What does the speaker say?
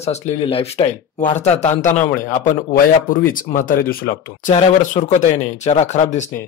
असलेली लाईफस्टाईल, वाढता ताणतणावामुळे आपण वयापूर्वीच म्हातारे दिसू लागतो. चेहऱ्यावर सुरकुत्या येणे, चेहरा खराब दिसणे.